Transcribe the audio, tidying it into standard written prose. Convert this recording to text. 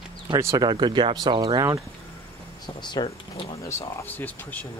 All right, so I got good gaps all around. So I'll start pulling this off. So just pushing